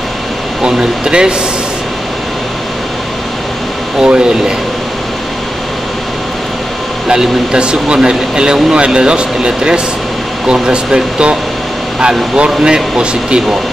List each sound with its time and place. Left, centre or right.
0.6 s speech: centre
4.0 s speech: right
7.1 s speech: right
12.4 s speech: centre